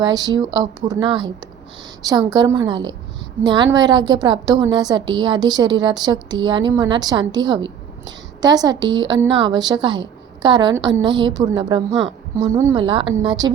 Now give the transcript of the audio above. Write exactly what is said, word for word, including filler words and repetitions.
शिव अपूर्ण आहेत. शंकर म्हणाले, ज्ञान वैराग्य प्राप्त होण्यासाठी आधी शरीरात शक्ती आणि मनात शांती हवी. त्यासाठी अन्न आवश्यक आहे. कारण अन्न हे पूर्णब्रह्म. म्हणून मला अन्नाची.